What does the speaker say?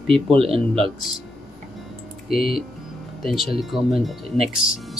People and blogs. Okay, potentially comment. Okay, next.